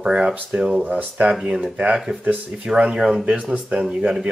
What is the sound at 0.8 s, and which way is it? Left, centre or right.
Speech, right.